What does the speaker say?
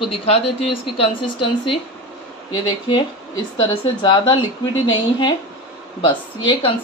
तो दिखा देती हूँ इसकी कंसिस्टेंसी। ये देखिए इस तरह से ज़्यादा लिक्विड ही नहीं है, बस ये।